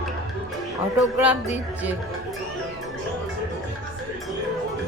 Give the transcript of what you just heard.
Autograph দিচ্ছে।